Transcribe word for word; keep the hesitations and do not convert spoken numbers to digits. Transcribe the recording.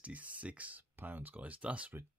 Sixty-six pounds, guys. That's